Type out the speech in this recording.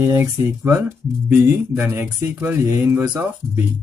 Ax equal B, then x equal A inverse of B.